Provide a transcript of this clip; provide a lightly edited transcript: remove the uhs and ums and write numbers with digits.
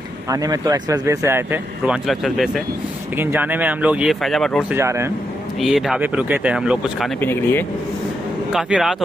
आने में तो एक्सप्रेस वे से आए थे, पूर्वांचल एक्सप्रेस वे से, लेकिन जाने में हम लोग ये फैजाबाद रोड से जा रहे हैं। ये ढाबे पर रुके थे हम लोग कुछ खाने पीने के लिए। काफ़ी रात।